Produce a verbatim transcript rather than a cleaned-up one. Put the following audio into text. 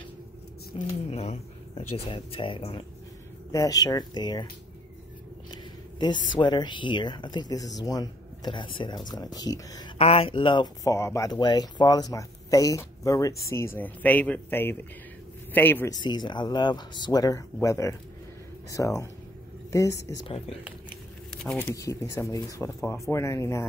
Mm, no, I just had a tag on it. That shirt there. This sweater here. I think this is one that I said I was gonna keep. I love fall, by the way. Fall is my favorite season. Favorite, favorite, favorite season. I love sweater weather. So this is perfect. I will be keeping some of these for the fall. four ninety-nine.